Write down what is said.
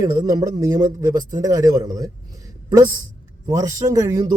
നമ്മുടെ നിയമവ്യവസ്ഥയുടെ കാര്യം പറയണത്. പ്ലസ് വർഷം കഴിയും.